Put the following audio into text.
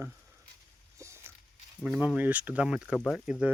Minimum ಇಷ್ಟು ದಮ್ ಐತೆ ಕಬ್ಬ ಇದು.